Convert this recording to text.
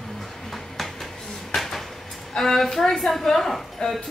For example,